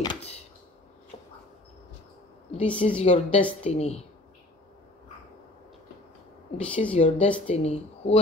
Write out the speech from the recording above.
This is your destiny. This is your destiny.